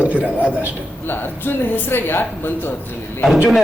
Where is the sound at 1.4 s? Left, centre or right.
Left.